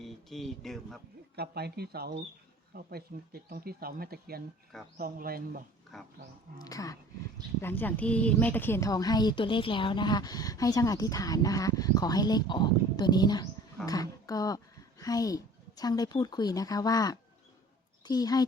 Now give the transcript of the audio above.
ที่เดิมครับ กลับไปที่เสาเข้าไปสิงติดตรงที่เสาแม่ตะเคียน ครับ ทองแรนบอก ครับ ครับ ค่ะ หลังจากที่แม่ตะเคียนทองให้ตัวเลขแล้วนะคะ ให้ช่างอธิษฐานนะคะ ขอให้เลขออกตัวนี้นะ ครับ ค่ะ ก็ให้ช่างได้พูดคุยนะคะว่าที่ให้